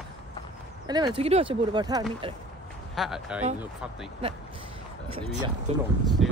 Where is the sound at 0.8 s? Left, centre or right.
Centre.